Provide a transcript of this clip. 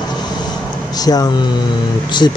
像自